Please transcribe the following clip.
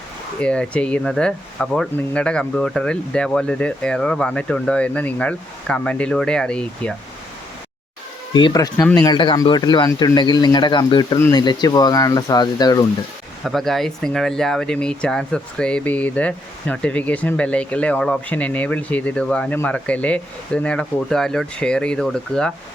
ചെയ്യുന്നത്. അപ്പോൾ നിങ്ങളുടെ കമ്പ്യൂട്ടറിൽ ഇതേപോലൊരു എറർ വന്നിട്ടുണ്ടോ എന്ന് നിങ്ങൾ കമൻറ്റിലൂടെ അറിയിക്കുക. ഈ പ്രശ്നം നിങ്ങളുടെ കമ്പ്യൂട്ടറിൽ വന്നിട്ടുണ്ടെങ്കിൽ നിങ്ങളുടെ കമ്പ്യൂട്ടറിൽ നിലച്ചു പോകാനുള്ള സാധ്യതകളുണ്ട്. അപ്പോൾ ഗൈസ്, നിങ്ങളെല്ലാവരും ഈ ചാനൽ സബ്സ്ക്രൈബ് ചെയ്ത് നോട്ടിഫിക്കേഷൻ ബെല്ലൈക്കണിലെ all option enable ചെയ്തിടുവാനും മറക്കല്ലേ. ഇത് നിങ്ങളുടെ കൂട്ടുകാരിലോട്ട് ഷെയർ ചെയ്ത് കൊടുക്കുക.